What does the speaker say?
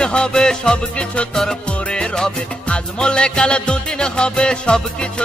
হবে সবকিছু তোর পরে রবে, আজ মলে কাল দুদিন হবে সবকিছু।